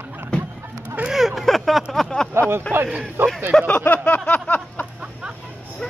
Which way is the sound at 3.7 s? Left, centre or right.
Left.